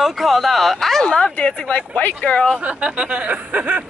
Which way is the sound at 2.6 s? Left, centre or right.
Right.